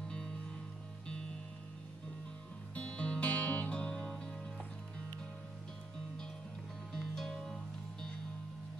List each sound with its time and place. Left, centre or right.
2.7 s music: left
6.9 s music: centre